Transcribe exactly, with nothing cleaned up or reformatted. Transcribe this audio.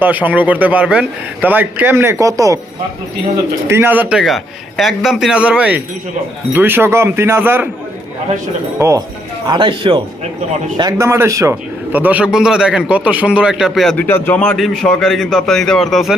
সংগ্রহ করতে পারবেন। তা ভাই, কেমনে কত? মাত্র তিন হাজার টাকা। তিন হাজার টাকা, একদম তিন হাজার ভাই? দুইশো কম। দুইশো কম, তিন হাজার। আঠাইশশো টাকা। ও, আঠাইশশো। একদম আঠাইশশো। একদম আঠাইশশো। তো দর্শক বন্ধুরা, দেখেন কত সুন্দর একটা পেয়ার, দুইটা জমা ডিম সহকারে কিন্তু আপনারা নিতে পারতেছেন।